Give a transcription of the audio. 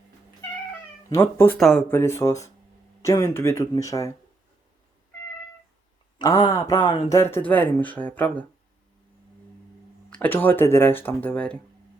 Ну от поставив пилісос. Чим він тобі тут мішає? А, правильно, дерти двері мішає, правда? А чого ти дереш там двері?